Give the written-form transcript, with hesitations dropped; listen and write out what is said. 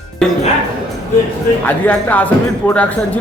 আজকে একটা আসামির প্রোডাকশন ছিল।